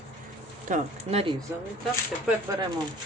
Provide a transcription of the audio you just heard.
Так, нарізали. Так, тепер беремо.